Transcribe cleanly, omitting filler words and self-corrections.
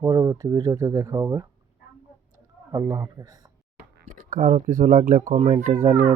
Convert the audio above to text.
পরবর্তী ভিডিওতে দেখা হবে। আল্লাহ হাফেজ। কারো কিছু লাগলে কমেন্টে জানিয়ে।